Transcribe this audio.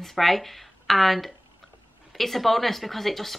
Spray, and it's a bonus because it just